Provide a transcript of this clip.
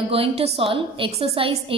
Going to solve exercise